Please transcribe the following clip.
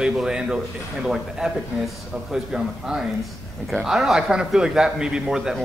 Able to handle like the epicness of Place Beyond the Pines. Okay. I don't know. I kind of feel like that maybe more